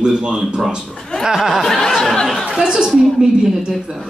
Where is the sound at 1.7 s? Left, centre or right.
Centre.